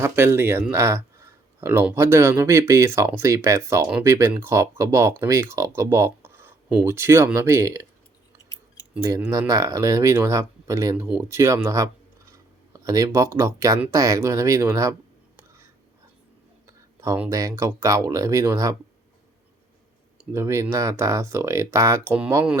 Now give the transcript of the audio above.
ครับเป็นเหรียญ หลวงพ่อเดิมนะพี่ปี2482นะพี่เป็นขอบกระบอกนะพี่ขอบกระบอก หูเชื่อมนะพี่ เหรียญหนาๆเลยนะพี่ดูนะครับ เป็นเหรียญหูเชื่อมนะครับ อันนี้บล็อกดอกจันแตกด้วยนะพี่ดูนะครับ ทองแดงเก่าๆเลยพี่ดูนะครับ ดูพี่หน้าตาสวยตากลมม่อง